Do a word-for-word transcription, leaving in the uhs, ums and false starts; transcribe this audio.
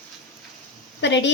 இப்போ ரெடி.